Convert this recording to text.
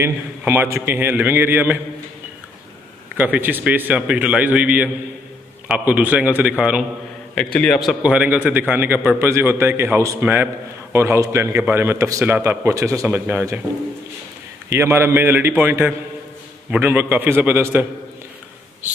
हम आ चुके हैं लिविंग एरिया में। काफ़ी अच्छी स्पेस यहाँ पे यूटिलाइज हुई हुई है। आपको दूसरे एंगल से दिखा रहा हूँ। एक्चुअली आप सबको हर एंगल से दिखाने का पर्पज़ ये होता है कि हाउस मैप और हाउस प्लान के बारे में तफसीलात आपको अच्छे से समझ में आ जाए। ये हमारा main LED point है। वुडन वर्क काफ़ी ज़बरदस्त है।